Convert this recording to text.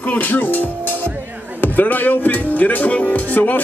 Drew. Third eye open, get a clue. So I'll